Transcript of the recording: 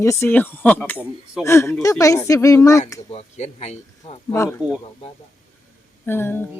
อยู่46 ครับผมส่งผมอยู่ จะไปสิไปมัก บ้านก็บอกเขียนให้พ่อ บ่ บอกบ้าบ้า เออ